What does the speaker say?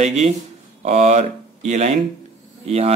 जाएगी और ये लाइन यहाँ।